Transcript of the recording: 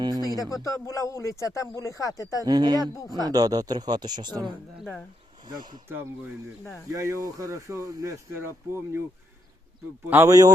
Стоїть, так ото була вулиця, там були хати, там ряд був хат. Ну да, три хати щас там. Да. Так там війни. Да. Я його хорошо, Нестора, помню. А ви його